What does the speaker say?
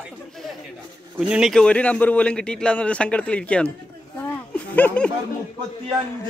കുഞ്ഞുണ്ണിക്ക് ഒരു നമ്പർ പോലും കിട്ടിയിട്ടില്ല എന്നൊരു സങ്കടത്തിൽ ഇരിക്കുകയാണ്. നമ്പർ 35.